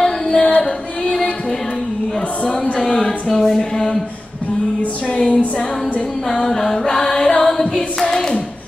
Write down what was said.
And I believe it could be, yes, someday it's going to come. Peace train sounding loud, I ride on the peace train.